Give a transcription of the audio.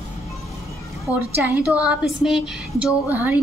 और चाहें तो आप इसमें जो हरी